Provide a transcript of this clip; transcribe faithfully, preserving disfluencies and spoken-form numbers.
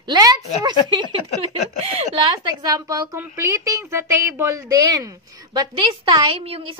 Let's proceed with last example, completing the table din. But this time, yung isa